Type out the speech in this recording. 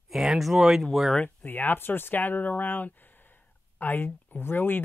Android where the apps are scattered around. I really